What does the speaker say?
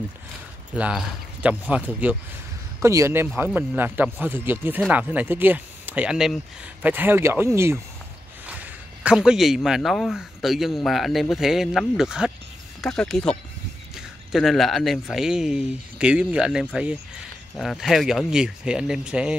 Là trồng hoa thược dược. Có nhiều anh em hỏi mình là trồng hoa thược dược như thế nào, thế này thế kia, thì anh em phải theo dõi nhiều. Không có gì mà nó tự dưng mà anh em có thể nắm được hết các cái kỹ thuật. Cho nên là anh em phải kiểu giống như anh em phải theo dõi nhiều thì anh em sẽ.